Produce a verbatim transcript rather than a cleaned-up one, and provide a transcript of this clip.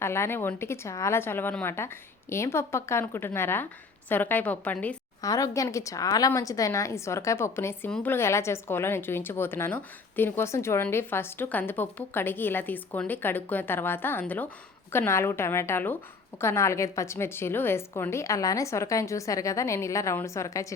అలానే ఒంటికి చాలా చలవ అనమాట. ఏం పప్పు అక్క అనుకుంటున్నారా? సొరకాయ పప్పు అండి. ఆరోగ్యానికి చాలా మంచిదైన ఈ సొరకాయ పప్పుని సింపుల్గా ఎలా చేసుకోవాలో నేను చూపించబోతున్నాను. దీనికోసం చూడండి, ఫస్ట్ కందిపప్పు కడిగి ఇలా తీసుకోండి. కడుక్కున్న తర్వాత అందులో ఒక నాలుగు టమాటాలు, ఒక నాలుగైదు పచ్చిమిర్చీలు వేసుకోండి. అలానే సొరకాయని చూసారు కదా, నేను ఇలా రౌండ్ సొరకాయ.